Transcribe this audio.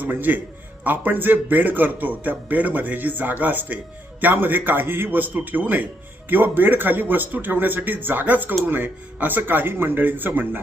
म्हणजे आपण जे बेड करतो त्या बेडमध्ये जी जागा असते त्यामध्ये काहीही वस्तू ठेवू नये किंवा बेड खाली वस्तू ठेवण्यासाठी जागाच करू नये असं काही मंडळींचं म्हणणं आहे.